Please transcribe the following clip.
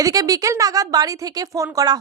এদিকে বিকেল নাগাদ বাড়ি থেকে ফোন করা।